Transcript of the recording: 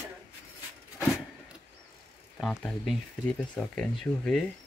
Tá uma tarde bem fria, pessoal, querendo chover.